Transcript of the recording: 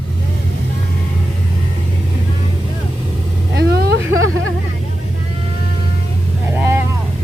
เออ ไปแล้ว